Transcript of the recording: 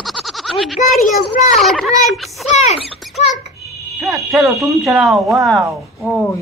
एक गाड़ी truck set truck. Truck, चलो तुम चलाओ। वाह, ओ।